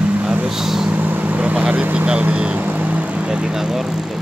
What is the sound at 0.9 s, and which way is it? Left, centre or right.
Vehicle, right.